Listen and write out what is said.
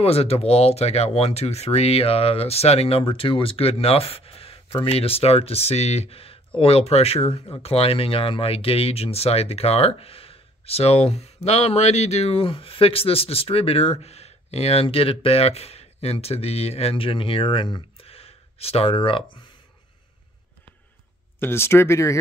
It was a DeWalt. I got 1, 2, 3. Setting number 2 was good enough for me to start to see oil pressure climbing on my gauge inside the car. So now I'm ready to fix this distributor and get it back into the engine here and start her up. The distributor here.